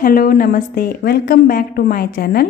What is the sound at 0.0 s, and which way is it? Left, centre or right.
A woman's voice, left.